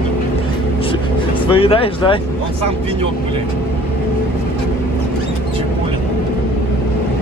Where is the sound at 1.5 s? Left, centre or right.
Centre.